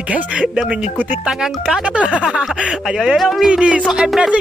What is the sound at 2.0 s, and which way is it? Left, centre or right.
Speech, right.